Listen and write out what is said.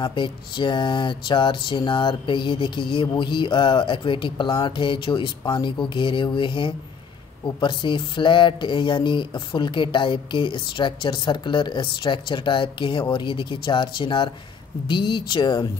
यहाँ पे चार चिनार पे ये देखिए, ये वही एक्वेटिक प्लांट है जो इस पानी को घेरे हुए हैं। ऊपर से फ्लैट यानी फुल के टाइप के structure, circular structure type के हैं। और ये देखिए चार चिनार बीच।